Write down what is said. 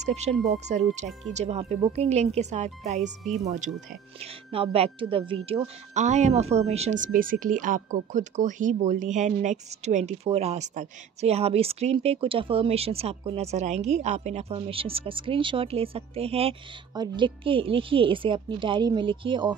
Description box ज़रूर check कीजिए, वहाँ पे बुकिंग लिंक के साथ प्राइस भी मौजूद है। Now back to the video. I am affirmations basically आपको खुद को ही बोलनी है नेक्स्ट 24 आवर्स तक। सो यहाँ भी स्क्रीन पे कुछ अफर्मेशंस आपको नज़र आएंगी, आप इन अफर्मेशंस का स्क्रीनशॉट ले सकते हैं और लिखिए इसे अपनी डायरी में लिखिए और।